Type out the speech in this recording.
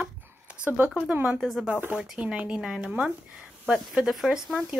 So book of the month is about $14.99 a month, but for the first month you